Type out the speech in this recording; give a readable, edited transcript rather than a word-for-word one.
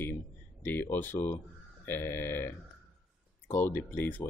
They also called the place.